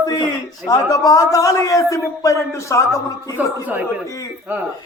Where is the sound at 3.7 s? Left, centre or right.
Right.